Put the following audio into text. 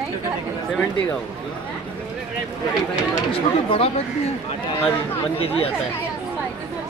70 का होगा। इसमें कोई बड़ा बैग भी है? हाँ जी, 1 kg आता है।